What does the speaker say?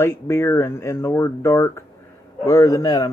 Light beer and the word dark. But other than that, I'm